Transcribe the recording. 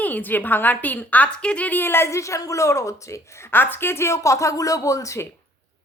যে ভাঙা টিন, আজকে যে রিয়েলাইজেশনগুলো ওর হচ্ছে, আজকে যে ও কথাগুলো বলছে।